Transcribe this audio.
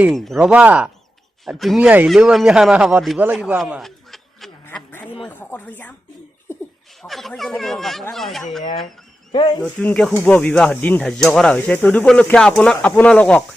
ৰবা, তুমি আহিলেও আমি খানা খাব দিব লাগিব আমাক। ভাত খালি মই শকত হৈ যাম, শকত হৈ গ'লে। নতুনকৈ শুভ বিবাহ দিন ধাৰ্য কৰা হৈছে। তদুপলক্ষে আপোনালোকক।